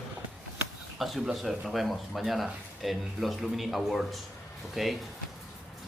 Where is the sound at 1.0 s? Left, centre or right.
Centre.